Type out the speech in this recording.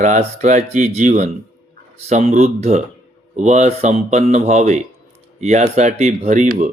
राष्ट्राचे जीवन समृद्ध व संपन्न व्हावे यासाठी भरीव.